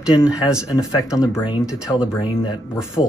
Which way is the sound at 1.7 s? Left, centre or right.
Centre.